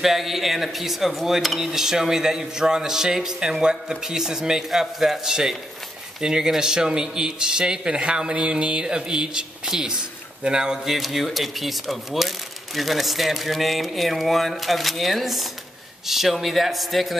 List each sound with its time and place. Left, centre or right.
0.0 s a man's voice: centre
10.9 s speech: centre